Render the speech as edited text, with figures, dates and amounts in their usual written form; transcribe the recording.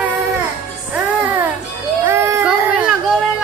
Go Bella, go Bella.